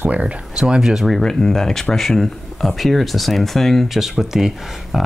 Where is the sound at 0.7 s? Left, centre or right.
Centre.